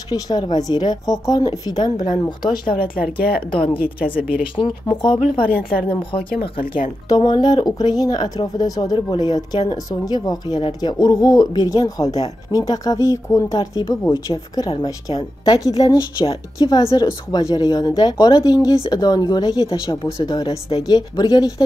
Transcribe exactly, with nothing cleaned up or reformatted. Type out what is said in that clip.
Ishlar vaziri Xoqon Fidan bilan muhtoj davlatlarga don yetkazib berishning muqobil variantlarini muhokama qilgan. Tomonlar Ukraina atrofida sodir bo'layotgan so'nggi voqealarga urg'u bergan holda mintaqaviy kun tartibi bo'yicha fikr almashgan. Ta'kidlanishicha, ikki vazir suhbat jarayonida Qora dengiz don yo'lagi tashabbusi doirasidagi birgalikda.